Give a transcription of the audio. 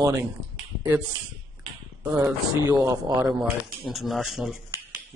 Morning. It's CEO of RMI International.